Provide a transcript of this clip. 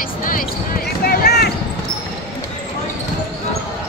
Nice, nice, nice.